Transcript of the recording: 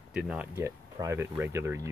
did not get private regular